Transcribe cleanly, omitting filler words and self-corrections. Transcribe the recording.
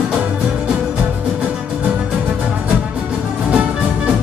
(no speech)